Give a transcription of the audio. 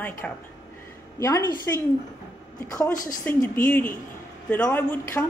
Makeup. The only thing, the closest thing to beauty that I would come